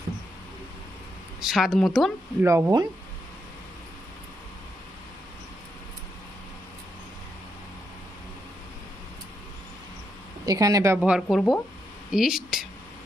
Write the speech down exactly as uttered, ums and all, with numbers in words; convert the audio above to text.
স্বাদ মতন লবণ। এখানে ব্যবহার করব ইস্ট।